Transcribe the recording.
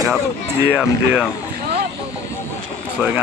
ครับ เยี่ยมเยี่ยม สวยงาม